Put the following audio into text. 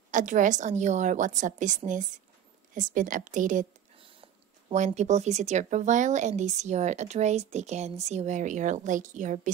Address on your WhatsApp business has been updated. When people visit your profile and they see your address, they can see where your